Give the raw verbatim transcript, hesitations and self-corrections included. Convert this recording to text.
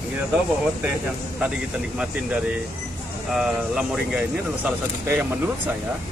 Kita tahu bahwa teh yang tadi kita nikmatin dari uh, La Moringa ini adalah salah satu teh yang menurut saya.